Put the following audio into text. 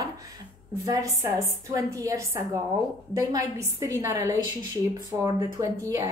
Versus 20 years ago, they might be still in a relationship for the 20 years.